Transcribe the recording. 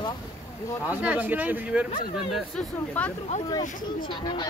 Kazım Hocam geçince bilgi verir misiniz? Ben de Sus un 4, cu noi 5, cu